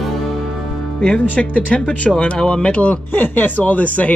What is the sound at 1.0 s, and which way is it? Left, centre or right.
Speech, left.